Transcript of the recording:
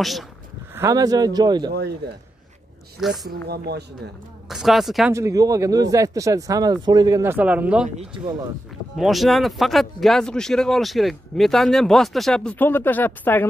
Hamma joyi joyida. Joyida. Ishlab turilgan mashina. Qisqasi, kamchilik yo'q ekan, o'zingiz aytib tashladingiz hamma so'raydigan narsalarimda. Hech balosi. Mashinani faqat gazni quyish kerak, olish kerak. Metanni ham bosib tashlabmiz, to'ldirib tashlabmiz tagini.